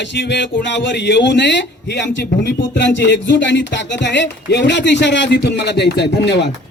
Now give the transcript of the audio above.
अशी वेळ कोणावर येऊ नये, ही आमची भूमिपुत्रांची एकजूट आणि ताकद आहे. एवढाच इशारा आज इथून मला द्यायचा आहे. धन्यवाद.